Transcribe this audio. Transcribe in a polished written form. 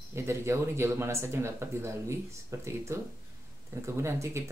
Ya, dari jauh nih jalur mana saja yang dapat dilalui seperti itu. Dan kemudian nanti kita